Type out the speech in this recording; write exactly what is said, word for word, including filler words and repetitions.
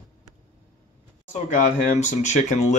Also got him some chicken liver.